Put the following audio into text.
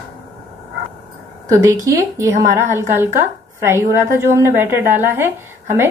तो देखिए ये हमारा हल्का हल्का फ्राई हो रहा था जो हमने बैटर डाला है। हमें।